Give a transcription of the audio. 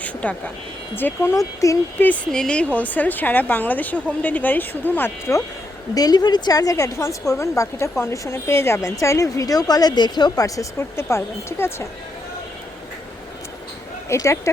টাকা। যে কোনো 3 পিস নিলেই হোলসেল, সারা বাংলাদেশে হোম ডেলিভারি। শুধুমাত্র ডেলিভারি চার্জ আগে অ্যাডভান্স করবেন, বাকিটা কন্ডিশনে পেয়ে যাবেন। চাইলে ভিডিও কলে দেখেও পারচেস করতে পারবেন, ঠিক আছে? এটা একটা।